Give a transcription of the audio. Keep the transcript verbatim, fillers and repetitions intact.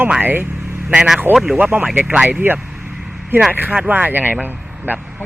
หมายในอนาคตหรือว่าเป้าหมายไกลๆที่แบบ พี่ณคาดว่ายังไงบ้างแบบ